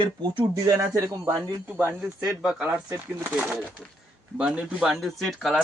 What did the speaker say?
এর প্রচুর ডিজাইন আছে, এরকম bundle two bundle set বা কালার সেট কিন্তু পেয়ে যাবে। দেখো, bundle to bundle set colour.